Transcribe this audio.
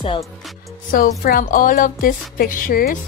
So from all of these pictures,